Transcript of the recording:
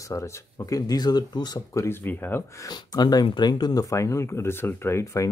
SRH. Okay, these are the two subqueries we have, and I'm trying to, in the final result, right,